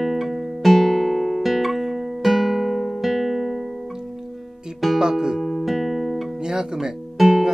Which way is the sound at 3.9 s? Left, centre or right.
Centre.